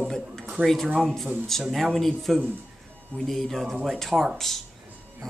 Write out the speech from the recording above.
But create their own food. So now we need food. We need the wet tarps.